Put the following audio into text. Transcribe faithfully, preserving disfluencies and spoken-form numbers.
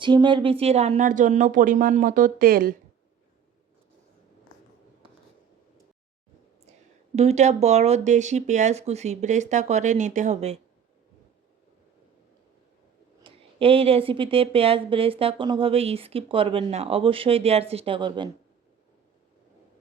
শিমের বিচি রান্নার জন্য পরিমাণ মতো তেল, দুইটা বড় দেশি পেঁয়াজ কুচি ব্রেস্তা করে নিতে হবে। এই রেসিপিতে পেঁয়াজ ব্রেস্তা কোনোভাবে স্কিপ করবেন না, অবশ্যই দেওয়ার চেষ্টা করবেন।